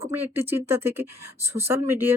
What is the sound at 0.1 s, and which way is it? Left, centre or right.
Speech, centre.